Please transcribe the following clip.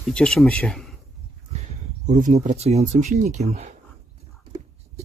I cieszymy się równo pracującym silnikiem.